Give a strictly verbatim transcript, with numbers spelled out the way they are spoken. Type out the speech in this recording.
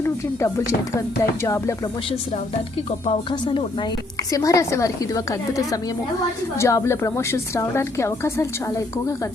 డబ్బులు చేతికి అందుతాయి. జాబ్లో ప్రమోషన్స్ రావడానికి గొప్ప అవకాశాలు ఉన్నాయి. సింహరాశి వారికి ఇది ఒక అద్భుత సమయము. జాబ్లో ప్రమోషన్స్ రావడానికి అవకాశాలు చాలా ఎక్కువగా కనిపిస్తున్నాయి.